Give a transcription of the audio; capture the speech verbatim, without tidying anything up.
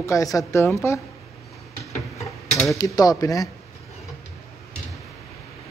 Colocar essa tampa. Olha que top, né?